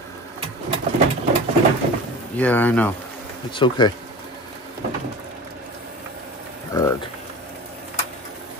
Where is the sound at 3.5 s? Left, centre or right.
Centre.